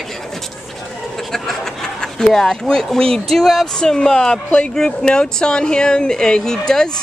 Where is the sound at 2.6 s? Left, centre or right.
Centre.